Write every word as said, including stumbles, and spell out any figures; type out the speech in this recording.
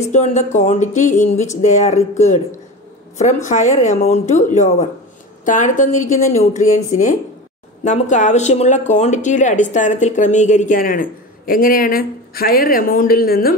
On the quantity in which they are required from higher amount to lower. താഴെ തന്നിരിക്കുന്ന ന്യൂട്രിയൻസിനെ നമുക്ക് ആവശ്യമുള്ള ക്വാണ്ടിറ്റിയുടെ അടിസ്ഥാനത്തിൽ ക്രമീകരിക്കാനാണ്. എങ്ങനെയാണ്? ഹയർ എമൗണ്ടിൽ നിന്നും.